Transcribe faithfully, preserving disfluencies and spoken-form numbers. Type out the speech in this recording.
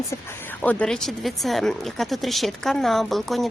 О, до речі, дивіться, яка тут решітка на балконі.